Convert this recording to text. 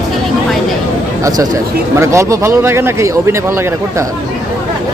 Feeling হয় নাই। আচ্ছা আচ্ছা, মানে গল্প ভালো লাগে নাকি অভিনয় ভালো লাগে না, কোনটা?